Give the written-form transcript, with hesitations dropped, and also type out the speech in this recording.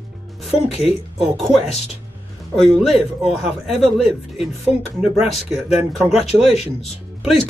Funky or Quest, or you live or have ever lived in Funk, Nebraska, then congratulations. Please.